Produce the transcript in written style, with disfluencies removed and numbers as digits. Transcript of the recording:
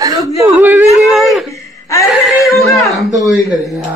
रुक जा, हुए भी नहीं यार। ऐसे नहीं होगा। हम तो वही करेंगे।